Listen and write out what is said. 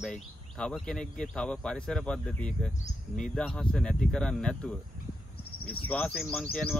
හැබැයි තව කෙනෙක්ගේ තව පරිසර පද්ධතියක නිදහස නැති කරන්නේ නැතුව විශ්වාසයෙන් මං කියන්නේ.